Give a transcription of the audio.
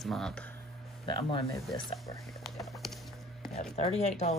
Month. But I'm going to move this over here. We got $38.